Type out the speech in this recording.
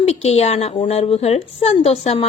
நம்பிக்கையான உணர்வுகள், சந்தோஷமான.